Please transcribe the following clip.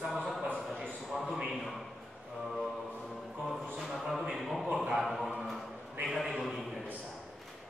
Cosa qua si facesse quantomeno, come fosse quantomeno concordato con le categorie interessate.